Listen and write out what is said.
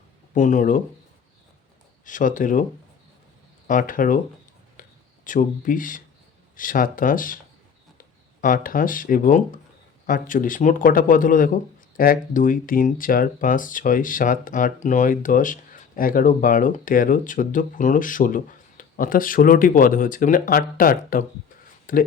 15, 17, 18, 24, 27, 28 এবং 48। মোট কটা পদ হলো দেখো, 1, 2, 3, 4, 5, 6, 7, 8, 9, 10, 11, 12, 13, 14, 15, 16, অর্থাৎ 16টি পদ হয়েছে, মানে আটটা আটটা। তাহলে।